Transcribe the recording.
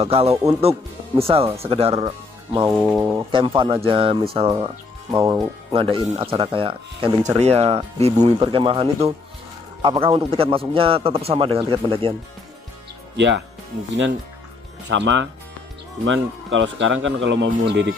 Kalau untuk misal sekedar mau camp fun aja, misal mau ngadain acara kayak camping ceria di bumi perkemahan itu, apakah untuk tiket masuknya tetap sama dengan tiket pendakian? Ya, kemungkinan sama. Cuman kalau sekarang kan kalau mau mendirikan